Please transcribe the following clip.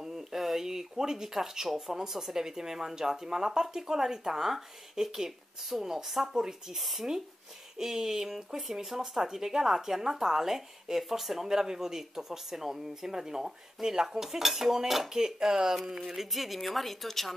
I cuori di carciofo, non so se li avete mai mangiati, ma la particolarità è che sono saporitissimi e questi mi sono stati regalati a Natale, forse non ve l'avevo detto, forse no, mi sembra di no, nella confezione che le zie di mio marito ci hanno.